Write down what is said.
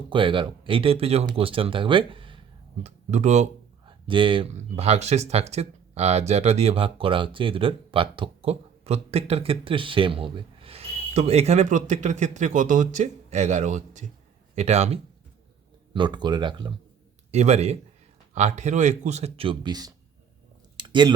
11, এই টাইপের যখন কোশ্চেন থাকবে, দুটো যে ভাগশেষ থাকছে আর যেটা দিয়ে ভাগ করা হচ্ছে, এই দুটোর পার্থক্য প্রত্যেকটার ক্ষেত্রে সেম হবে। তো এখানে প্রত্যেকটার ক্ষেত্রে কত হচ্ছে? 11 হচ্ছে। এটা আমি নোট করে রাখলাম। এবারে 18, 21 আর 24 এর।